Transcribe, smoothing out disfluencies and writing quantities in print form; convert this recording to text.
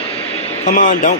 Come on, don't.